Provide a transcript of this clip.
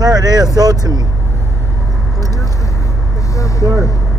Sir, they assaulted me. Sir.